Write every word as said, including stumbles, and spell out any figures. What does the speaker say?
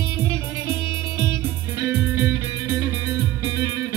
(no speech)